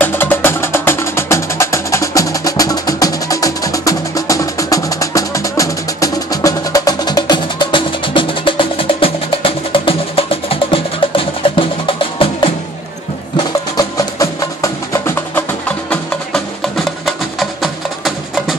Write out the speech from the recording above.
(no speech)